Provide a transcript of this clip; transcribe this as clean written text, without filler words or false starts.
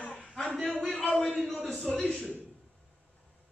And then we already know the solution.